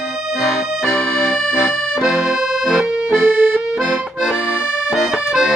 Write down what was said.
(no speech)